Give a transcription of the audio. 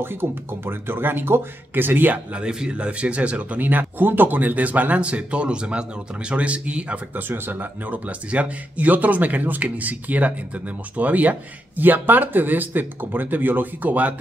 Un componente orgánico, que sería la deficiencia de serotonina junto con el desbalance de todos los demás neurotransmisores y afectaciones a la neuroplasticidad y otros mecanismos que ni siquiera entendemos todavía. Y aparte de este componente biológico va a